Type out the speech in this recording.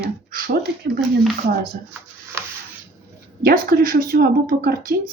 Що таке Бенінказа? Я, скоріше всього, або по картинці.